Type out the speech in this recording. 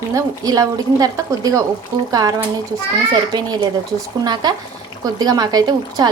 ఇలా ఉడికిన తర్వాత కొద్దిగా ఉప్పు కారం అన్నీ చూసుకుని సరిపోయినాయి లేదో చూసుకున్నాక కొద్దిగా మాకైతే ఉప్పు చాలా.